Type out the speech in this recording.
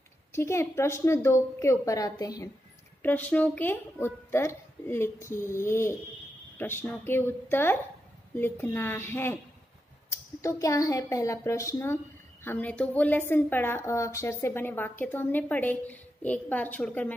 ठीक है, प्रश्न 2 के ऊपर आते हैं। प्रश्नों के उत्तर लिखिए। प्रश्नों के उत्तर लिखना है। तो क्या है पहला प्रश्न? हमने तो वो लेसन पढ़ा, अ अक्षर से बने वाक्य तो हमने पढ़े, एक बार छोड़कर।